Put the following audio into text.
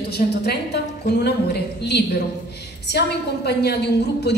1830 con un amore libero. Siamo in compagnia di un gruppo di